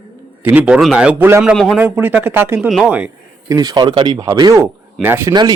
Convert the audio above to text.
তিনি বড় নায়ক বলে আমরা মহানায়ক বলি তাকে, তা কিন্তু নয়। তিনি সরকারিভাবেও ন্যাশনালি।